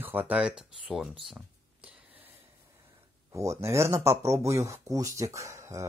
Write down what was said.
Хватает солнца. Вот, наверное, попробую кустик.